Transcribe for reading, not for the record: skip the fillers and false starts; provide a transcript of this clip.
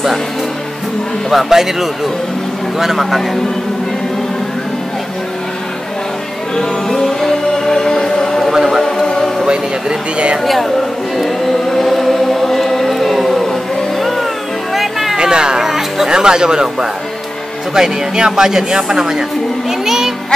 Mbak. Coba Mbak ini dulu. Gimana makannya? Bagaimana Mbak? Coba ininya, green tea-nya ya. Iya. Enak. Enak. Ya, Mbak coba dong Mbak. Suka ini ya. Ini apa aja? Ini apa namanya? Ini.